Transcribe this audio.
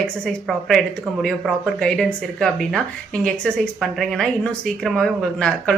Exercise ப்ராப்பராக எடுத்துக்க முடியும், ப்ராப்பர் கைடன்ஸ் இருக்குது அப்படின்னா நீங்கள் எக்ஸசைஸ் பண்ணுறீங்கன்னா இன்னும் சீக்கிரமாகவே உங்களுக்கு.